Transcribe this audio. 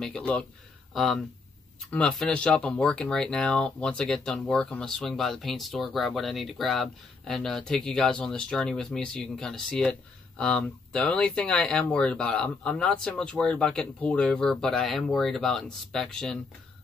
Make it look. I'm gonna finish up. I'm working right now. Once I get done work, I'm gonna swing by the paint store, grab what I need to grab, and take you guys on this journey with me so you can kind of see it. The only thing I am worried about, I'm not so much worried about getting pulled over, but I am worried about inspection.